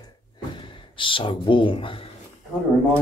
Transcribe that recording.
So warm. Kind of reminds